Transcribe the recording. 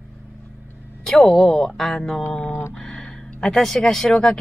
今日、私が白柿。